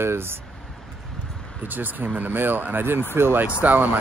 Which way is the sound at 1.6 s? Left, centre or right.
Right.